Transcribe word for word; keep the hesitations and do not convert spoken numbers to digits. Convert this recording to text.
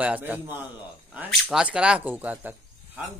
आज तक? बेईमान लोग हैं। काज करा है कहू का आज तक? हम।